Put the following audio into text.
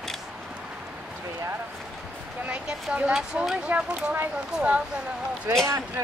2 jaar. Ja, maar ik heb dan laatst vorig jaar volgens mij gekocht. 12,5. 2 jaar terug.